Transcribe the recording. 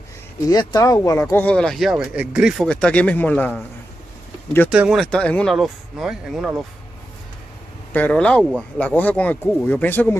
Y esta agua la cojo de las llaves, el grifo que está aquí mismo en la... Yo estoy en una loft, ¿no es? En una loft. Pero el agua la coge con el cubo. Yo pienso que